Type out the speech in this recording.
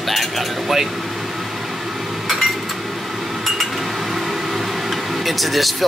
Back out of the way. Into this